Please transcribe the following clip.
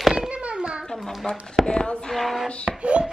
Benim ama. Tamam bak, beyaz var.